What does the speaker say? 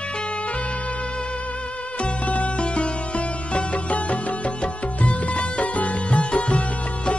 (no speech)